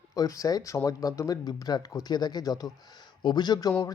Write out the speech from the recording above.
Website সমাজ মাধ্যমের বিভ্রাট খতিয়ে দেখে। যত অভিযোগ জমা।